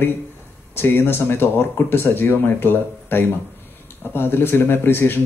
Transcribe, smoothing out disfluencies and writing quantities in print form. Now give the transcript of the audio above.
ചെയ്യുന്ന സമയത്ത് ഓർക്കുട്ട് സജീവമായിട്ടുള്ള ടൈമാണ്. അപ്പോൾ അതിൽ ഫിലിം അപ്രീസിയേഷൻ.